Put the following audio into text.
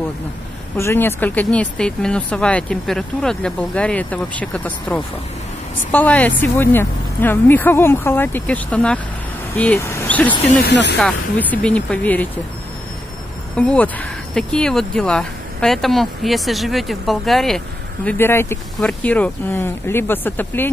Холодно. Уже несколько дней стоит минусовая температура. Для Болгарии это вообще катастрофа. Спала я сегодня в меховом халатике, штанах и шерстяных носках. Вы себе не поверите. Вот такие вот дела. Поэтому, если живете в Болгарии, выбирайте квартиру либо с отоплением.